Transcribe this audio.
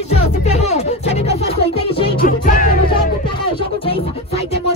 Se ferrou, sabe que eu sou inteligente. Só que eu não jogo pra lá, eu jogo pensa. Sai demorou.